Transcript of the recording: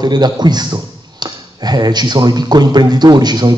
Potere d'acquisto. Ci sono i piccoli imprenditori, ci sono i